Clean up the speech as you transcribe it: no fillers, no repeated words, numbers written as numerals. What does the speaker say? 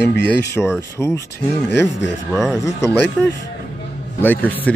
NBA shorts. Whose team is this, bro? Is this the Lakers? Lakers City.